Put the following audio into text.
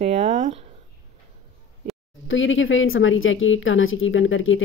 तैयार। तो ये देखिए फ्रेंड्स, हमारी जैकेट कान्हा जी की बन करके।